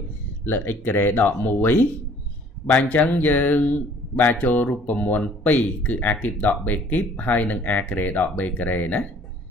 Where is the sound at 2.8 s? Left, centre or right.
Left.